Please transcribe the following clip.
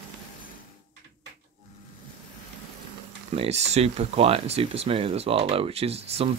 It's super quiet and super smooth as well though, which is something